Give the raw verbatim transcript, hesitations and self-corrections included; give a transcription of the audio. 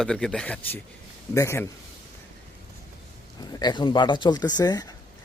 আপনাদেরকে দেখাচ্ছি, দেখেন এখন বাটা চলতেছে।